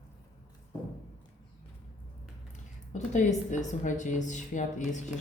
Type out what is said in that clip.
No tutaj jest, słuchajcie, jest świat i jest.